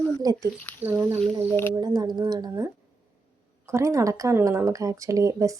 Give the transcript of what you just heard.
മുമ്പിലെത്തി. അങ്ങനെ നമ്മൾ രണ്ടുപേരും കൂടെ നടന്ന് നടന്ന് കുറേ നടക്കാനുണ്ട് നമുക്ക് ആക്ച്വലി. ബസ്.